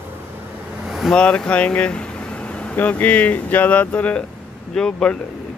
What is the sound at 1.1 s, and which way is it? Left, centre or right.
Speech, centre.